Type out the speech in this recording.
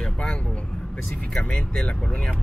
Soyapango, específicamente la colonia